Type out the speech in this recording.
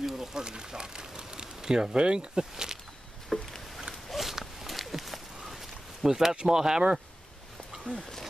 Be a little harder to chop. You think? With that small hammer?